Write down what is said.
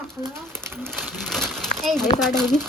এই যে। কার্ড होगी।